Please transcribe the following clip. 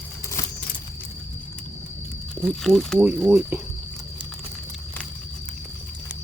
อุ้ยอุ้ยอุ้ยอุ้ย